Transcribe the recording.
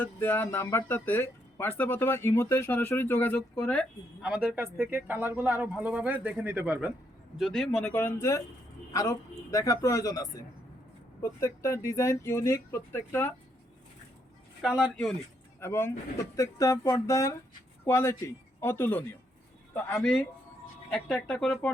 দেওয়া নাম্বারটাতে হোয়াটসঅ্যাপ অথবা ইমোতে সরাসরি যোগাযোগ করে আমাদের কাছ থেকে কালারগুলো আরো ভালোভাবে দেখে নিতে পারবেন, যদি মনে করেন যে আরো দেখা প্রয়োজন আছে। প্রত্যেকটা ডিজাইন ইউনিক, প্রত্যেকটা কালার ইউনিক এবং প্রত্যেকটা পর্দার কোয়ালিটি অতুলনীয়। তো আমি একটা একটা করে।